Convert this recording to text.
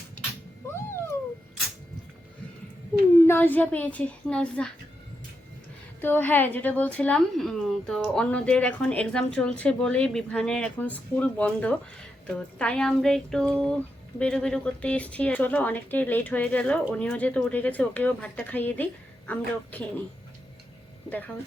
নজা পেয়েছে, নজা। তো হ্যাঁ, যেটা বলছিলাম, তো অন্যদের এখন এক্সাম চলছে বলে বিভানের এখন স্কুল বন্ধ, তো তাই আমরা একটু বেরো বেরো করতে এসেছি। চলো, অনেকটাই লেট হয়ে গেল, উনিও যেহেতু উঠে গেছে, ওকেও ভাতটা খাইয়ে দিই, আমরাও খেয়ে নিই। দেখা হচ্ছে।